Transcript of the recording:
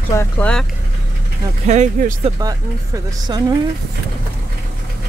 Clack, clack. Okay, here's the button for the sunroof.